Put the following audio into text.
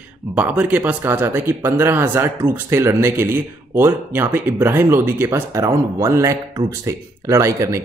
बाबर के पास कहा जाता है कि 15,000 ट्रूप्स थे लड़ने के लिए और यहाँ पे इब्राहिम लोदी के पास अराउंड 1 लाख ट्रूप्स थे लड़ाई करने के।